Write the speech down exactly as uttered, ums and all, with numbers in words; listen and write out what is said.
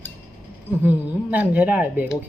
อื้อหือแน่นใช้ได้เบรกโอเค